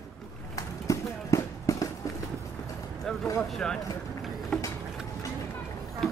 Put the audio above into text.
That was a luck shot.